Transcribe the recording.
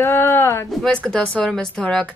Ես կդասավորեմ այս դարակները։